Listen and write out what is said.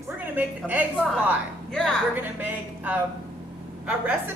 We're going to make the eggs fly. Yeah. And we're going to make a recipe.